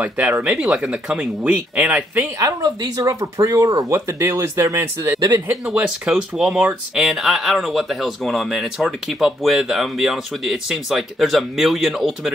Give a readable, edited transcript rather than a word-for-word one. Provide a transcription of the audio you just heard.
Like that, or maybe like in the coming week. And I think, I don't know if these are up for pre-order or what the deal is there, man. So they've been hitting the West Coast Walmarts, and I don't know what the hell's going on, man. It's hard to keep up with. I'm gonna be honest with you. It seems like there's a million Ultimate